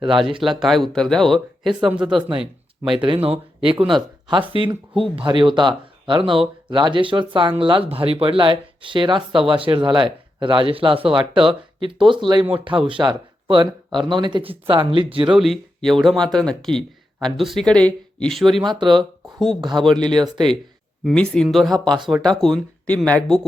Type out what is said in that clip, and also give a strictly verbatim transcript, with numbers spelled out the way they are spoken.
राजेशला काय उत्तर द्यावं हे समजतच नाही. मैत्रिणींनो, एकूणच हा सीन खूप भारी होता. अर्णव राजेशवर चांगलाच भारी पडलाय, शेरा सव्वा शेर झालाय. राजेशला असं वाटतं की तोच लय मोठा हुशार, पण अर्णवने त्याची चांगलीच जिरवली एवढं मात्र नक्की. आणि दुसरीकडे ईश्वरी मात्र खूप घाबरलेली असते. मिस इंदोर हा पासवर्ड टाकून ती मॅकबुक.